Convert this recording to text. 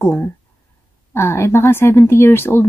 Ko. Ay baka 70 years old.